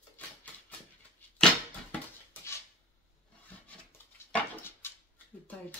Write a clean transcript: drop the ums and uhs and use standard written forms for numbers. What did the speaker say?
I taj.